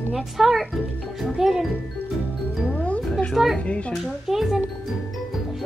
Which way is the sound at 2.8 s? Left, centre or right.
Left.